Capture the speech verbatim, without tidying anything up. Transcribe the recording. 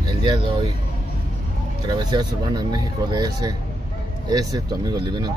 El día de hoy, Travesías Urbanas México D S S, tu amigo Divino.